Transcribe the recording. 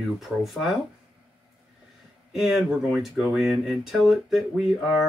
New profile. And we're going to go in and tell it that we are